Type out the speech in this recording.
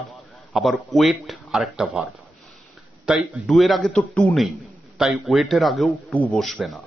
আবার ওয়েট আরেকটা ভার্ব। তাই ডু এর আগে তো টু নেই, তাই ওয়েটের আগেও টু বসবে না।